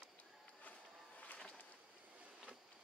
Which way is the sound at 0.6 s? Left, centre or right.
Left.